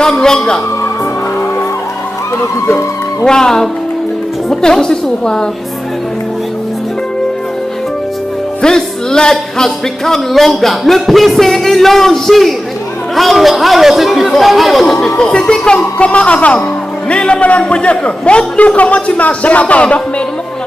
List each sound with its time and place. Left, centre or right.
0.0 s a woman's voice: centre
3.3 s a woman's voice: centre
8.6 s speech: centre
15.1 s a man's voice: centre